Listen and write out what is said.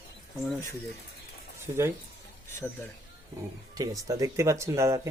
আমার নাম সুজয়। সুজয় সর্দার। ঠিক আছে, তা দেখতে পাচ্ছেন দাদাকে।